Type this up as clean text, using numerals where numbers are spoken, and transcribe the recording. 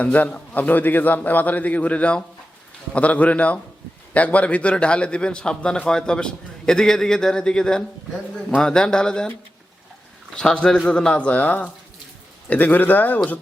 যান আপনি ওইদিকে যান, মাথার এদিকে ঘুরে নাও, মাথাটা ঘুরে নাও, একবারে ভিতরে ঢালে দিবেন, সাবধানে খাওয়াইতে হবে। এদিকে এদিকে দেন, এদিকে দেন, হ্যাঁ দেন, ঢালে দেন, শ্বাস নালি যাতে না যায়। হ্যাঁ, এদিকে ঘুরে দেয় ওষুধ।